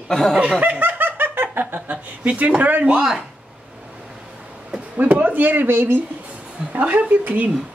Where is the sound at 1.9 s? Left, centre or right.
Right.